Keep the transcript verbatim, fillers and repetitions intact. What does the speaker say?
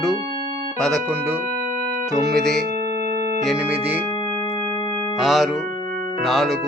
పదకొండు తొమ్మిది ఎనిమిది ఆరు నాలుగు.